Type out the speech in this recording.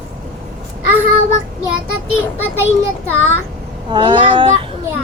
Ang hawak niya, tati patay na ta. Nilaga niya.